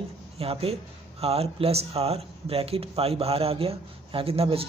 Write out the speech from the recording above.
यहाँ पे r plus r bracket pi बाहर आ गया, यहाँ कितना बच।